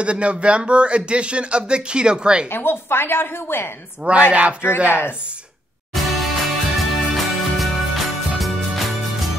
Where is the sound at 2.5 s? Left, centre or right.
Left.